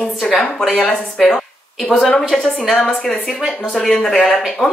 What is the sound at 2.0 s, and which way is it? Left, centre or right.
Speech, centre.